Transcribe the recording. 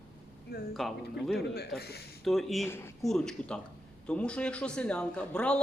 Каву налили, так, то і курочку так. Тому що якщо селянка брала.